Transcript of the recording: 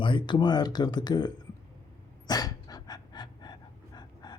மயக்கமாக இருக்கிறதுக்கு.